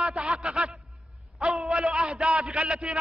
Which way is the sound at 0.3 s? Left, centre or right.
Centre.